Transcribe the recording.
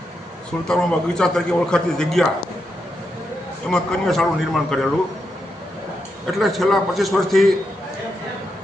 સુલતાનો બગીચા તરીકે ઓળખાતી જગ્યા, એમાં કન્યા શાળાનું નિર્માણ કરેલું. એટલે છેલ્લા 25 વર્ષથી.